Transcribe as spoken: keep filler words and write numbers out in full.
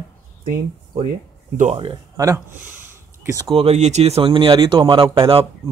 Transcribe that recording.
तीन और ये दो आ गए, है ना। किसको अगर ये चीज़ें समझ में नहीं आ रही तो हमारा पहला।